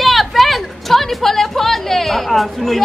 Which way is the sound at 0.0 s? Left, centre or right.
Centre.